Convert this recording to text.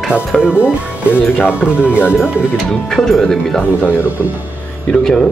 다 털고 얘는 이렇게 앞으로 두는 게 아니라 이렇게 눕혀줘야 됩니다. 항상 여러분. 이렇게 하면.